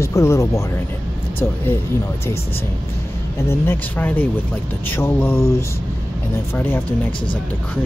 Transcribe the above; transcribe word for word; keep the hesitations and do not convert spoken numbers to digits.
Just put a little water in it, so it, you know, it tastes the same. And then next Friday with like the cholos, and then Friday after next is like the